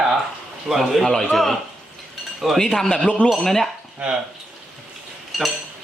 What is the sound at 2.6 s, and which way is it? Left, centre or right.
A man's voice, centre.